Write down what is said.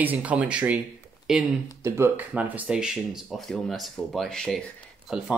Amazing commentary in the book Manifestations of the All-Merciful by Shaykh Khalfan.